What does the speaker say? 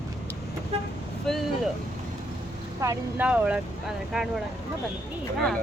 Full ಕಾಡಿಂದ ಒಳಗೆ, ಅಂದರೆ ಕಾಡು ಒಳಗಿಂದ ಬಂದ್ವಿ ಈಗ.